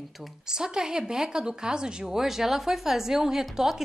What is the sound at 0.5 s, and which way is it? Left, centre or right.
Speech, centre.